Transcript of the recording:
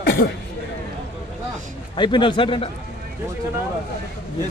అయిపోయింది సార్.